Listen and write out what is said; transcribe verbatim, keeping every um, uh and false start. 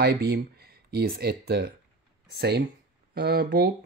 High beam is at the same uh, bulb.